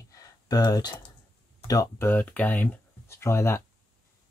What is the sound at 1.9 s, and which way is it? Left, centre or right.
Speech, left.